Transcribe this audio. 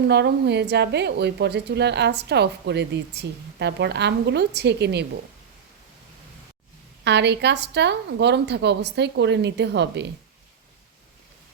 নরম হয়ে যাবে ওই পর্যায়ে চুলার আঁচটা অফ করে দিচ্ছি। তারপর আমগুলো ছেঁকে নেব। আর এই কাজটা গরম থাকা অবস্থায় করে নিতে হবে।